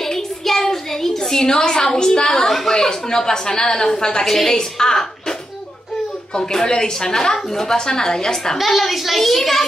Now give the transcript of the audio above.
Y a los deditos. Si no os ha gustado, pues no pasa nada, no hace falta que le deis a... Con que no le deis a nada, no pasa nada, ya está. Darle a dislike si queréis.